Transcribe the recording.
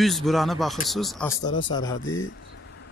Düz buranı baxırsınız, Astara sərhədi.